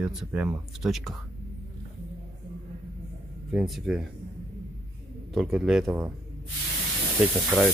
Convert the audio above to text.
Прямо в точках. В принципе, только для этого с этим справиться.